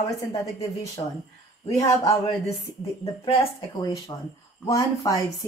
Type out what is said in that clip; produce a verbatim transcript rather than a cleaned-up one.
Our synthetic division, we have our this, the, the pressed equation one, five, six.